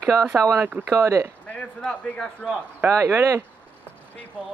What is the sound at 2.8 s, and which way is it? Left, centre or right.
Speech, right.